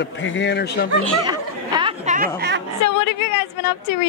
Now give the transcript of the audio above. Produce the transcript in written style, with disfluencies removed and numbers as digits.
A pan or something? So what have you guys been up to